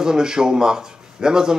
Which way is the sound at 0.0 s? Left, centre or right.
Centre.